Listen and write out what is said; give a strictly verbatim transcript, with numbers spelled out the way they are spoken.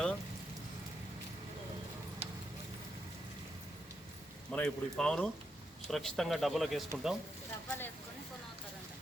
మనం ఇప్పుడు ఈ పామును సురక్షితంగా డబ్బాలోకి వేసుకుంటాం. డబ్బాలు వేసుకొని కొనవుతారంట.